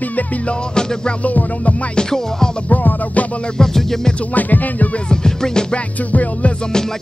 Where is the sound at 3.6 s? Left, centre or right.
Centre.